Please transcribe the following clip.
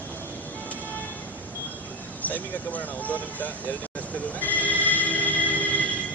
Timing ಹಾಕೋಬೇಡ, 1.5 ನಿಮಿಷ, 2 ನಿಮಿಷ ತೆಗೆದ್ರೆ.